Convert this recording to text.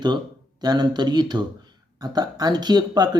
इथं, त्यानंतर इथं. आता आणखी एक पाकळी.